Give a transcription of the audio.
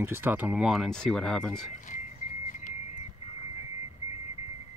To start on one and see what happens.